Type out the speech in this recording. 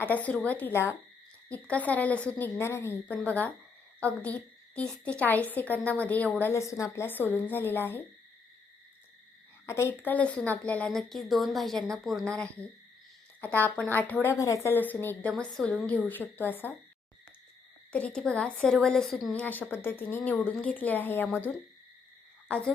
आता सुरुवातीला इतका सारा लसूण निघणार नाही, पण बघा अगदी 30 ते 40 सेकंदामध्ये एवढा लसूण आपला सोलून झालेला आहे. आता इतका लसूण आपल्याला नक्कीच 2 भाज्यांना पुरणार आहे. आता आपण आठवड्याभराचा लसूण एकदमच सोलून घेऊ शकतो असा. तरी ती बघा सर्व लसूण मी अशा पद्धतीने निवडून घेतलेला आहे यामधून. अजून.